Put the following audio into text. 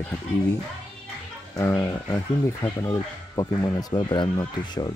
They have Eevee. I think they have another Pokemon as well, but I'm not too sure.